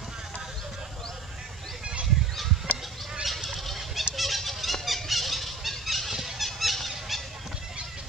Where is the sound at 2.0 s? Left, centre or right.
Centre.